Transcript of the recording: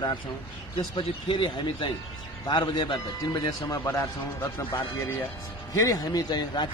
बढार्छौँ। त्यसपछि फेरि हामी चाहिँ 12 बजेबाट 3 बजेसम्म बढार्छौँ रत्न पार्क एरिया। फेरि हामी चाहिँ राति।